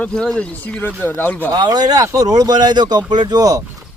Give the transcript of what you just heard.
ફેરવે છે જેસીબી રાહુલભાઈ. પાવડો એટલે આખો રોડ બનાવી દો કમ્પ્લીટ, જુઓ.